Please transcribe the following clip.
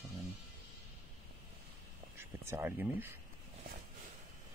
Ein Spezialgemisch.